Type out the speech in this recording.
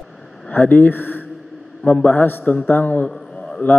Hadis membahas tentang la.